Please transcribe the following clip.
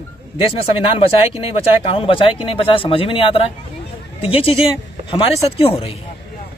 देश में संविधान बचा है कि नहीं बचा है, कानून बचा है कि नहीं बचा है, समझ में नहीं आता रहा है। तो ये चीज़ें हमारे साथ क्यों हो रही है?